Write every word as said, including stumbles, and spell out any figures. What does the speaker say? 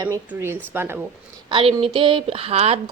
আমি একটু রিলস বানাবো। আর এমনিতে হাত।